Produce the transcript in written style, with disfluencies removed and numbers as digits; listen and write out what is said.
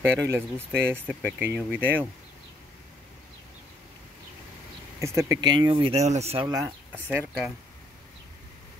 Espero y les guste este pequeño video. Este pequeño video les habla acerca